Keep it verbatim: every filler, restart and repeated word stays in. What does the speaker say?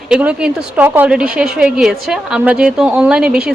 এগুলো কিন্তু stock already শেষ হয়ে গিয়েছে। আমরা যেহেতু অনলাইনে বেশি।